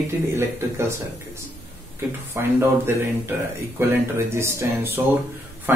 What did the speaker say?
Electrical circuits, okay, to find out their equivalent resistance or find